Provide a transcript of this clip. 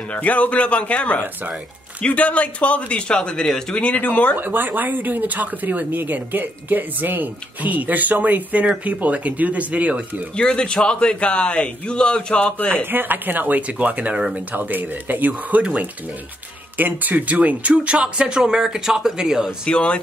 In there. You gotta open it up on camera. Yeah, sorry. You've done like 12 of these chocolate videos. Do we need to do more? Why are you doing the chocolate video with me again? Get Zane, Heath. There's so many thinner people that can do this video with you. You're the chocolate guy. You love chocolate. I cannot wait to walk in that room and tell David that you hoodwinked me into doing 2 Central America chocolate videos. The only